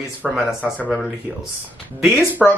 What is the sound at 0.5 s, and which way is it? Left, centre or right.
Speech, centre.